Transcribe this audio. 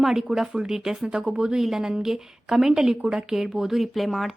ಮಾಡಿ ಕೂಡ ಫುಲ್ ಡೀಟೇಲ್ಸ್ನ ತಗೋಬೋದು, ಇಲ್ಲ ನನಗೆ ಕಮೆಂಟಲ್ಲಿ ಕೂಡ ಕೇಳ್ಬೋದು, ರಿಪ್ಲೈ ಮಾಡ್ತೀನಿ.